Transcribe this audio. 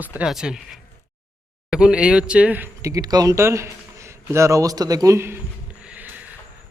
অবস্থায় আছেন। দেখুন, এই হচ্ছে টিকিট কাউন্টার, যার অবস্থা দেখুন।